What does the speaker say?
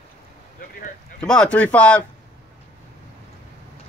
Nobody hurt. Come on, 3-5.